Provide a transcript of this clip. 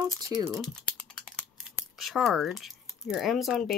To charge your AmazonBasics.